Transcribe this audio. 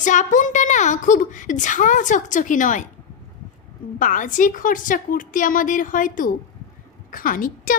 যাপনটা না খুব ঝাঁ চকচকে নয়, বাজে খরচা করতে আমাদের হয়তো খানিকটা।